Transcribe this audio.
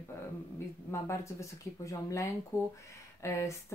Ma bardzo wysoki poziom lęku,